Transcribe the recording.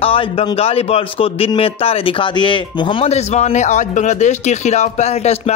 आज बंगाली बॉलर्स को दिन में तारे दिखा दिए। मोहम्मद रिजवान ने आज बांग्लादेश के खिलाफ पहले टेस्ट।